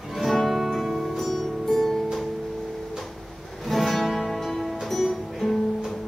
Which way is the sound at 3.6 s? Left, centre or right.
Centre.